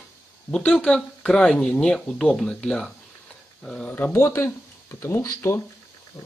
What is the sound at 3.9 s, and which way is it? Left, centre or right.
Speech, left.